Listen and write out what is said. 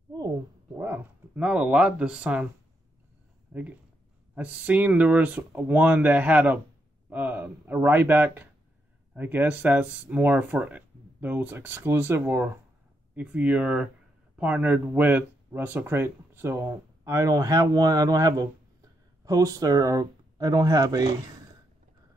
Oh, wow. Not a lot this time. I seen there was one that had a Ryback. I guess that's more for those exclusive or if you're partnered with WrestleCrate. So I don't have one. I don't have a poster, or I don't have a